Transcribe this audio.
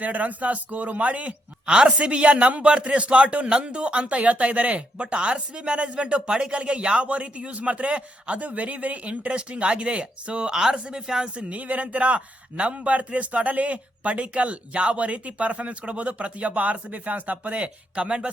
Runs ನ score ಮಾಡಿ ಆರ್ಸಿಬಿಯ number 3 slot ನಂದು ಅಂತ ಹೇಳ್ತಾ ಇದ್ದಾರೆ. But RCB management ಪಡಿಕಲ್ಗೆ ಯಾವ ರೀತಿ ಯೂಸ್ ಮಾಡ್ತಾರೆ, ಅದು very very interesting ಆಗಿದೆ. So RCB fans ನೀವೇನಂತೀರಾ? Number 3 slot ಅಲ್ಲಿ ಪಡಿಕಲ್ ಯಾವ ರೀತಿ ಪರ್ಫಾರ್ಮೆನ್ಸ್ ಕೊಡಬಹುದು? ಪ್ರತಿಯೊಬ್ಬ ಆರ್ಸಿಬಿ ಫ್ಯಾನ್ಸ್ ತಪ್ಪದೆ ಕಮೆಂಟ್.